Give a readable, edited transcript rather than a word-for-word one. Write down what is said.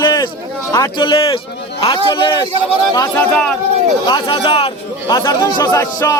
48, 48, 5000, 5000, 5200, 400।